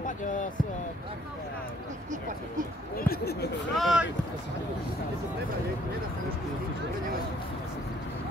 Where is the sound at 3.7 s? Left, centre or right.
Centre.